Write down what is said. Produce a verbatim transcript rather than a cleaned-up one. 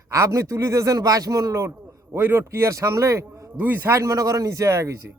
আপনি তুলি দিয়েছেন বাইশ মন লোড, ওই রোড কি আর সামলে? দুই সাইড মনে করেন নিচে হয়ে গেছে।